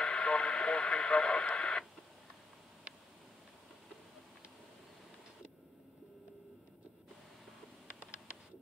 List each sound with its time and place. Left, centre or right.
0.0 s radio: centre